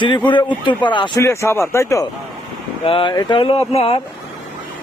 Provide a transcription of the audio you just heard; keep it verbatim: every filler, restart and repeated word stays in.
শ্রীপুরে উত্তরপাড়া, আশুলিয়া, সাভার, তাই তো? আহ, এটা হলো আপনার।